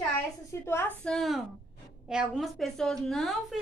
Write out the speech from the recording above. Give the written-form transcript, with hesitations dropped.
Essa situação. Algumas pessoas não